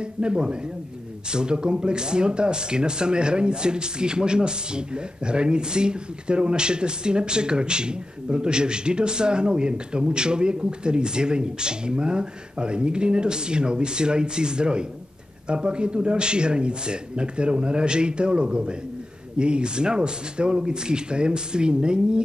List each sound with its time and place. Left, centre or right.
0.2 s speech: right